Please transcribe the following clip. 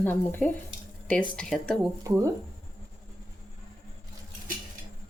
நமக்கு டேஸ்ட்டுக்கு ஏற்ற உப்பு.